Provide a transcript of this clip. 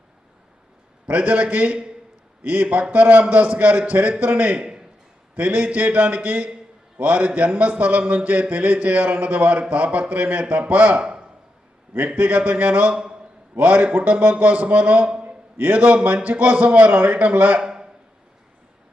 ప్రజలకి ఈ భక్త రామదాస్ గారి చరిత్రని తెలియచేయటానికి వారి జన్మస్థలం నుంచే తెలియచేయాలన్నది వారి తాపత్రయమే తప్ప వ్యక్తిగతంగానో వారి కుటుంబం కోసమోనో ఏదో మంచి కోసం వారు అడగటంలా.